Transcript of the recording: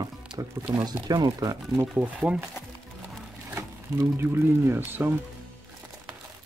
Так вот она затянута, но плафон, на удивление, сам.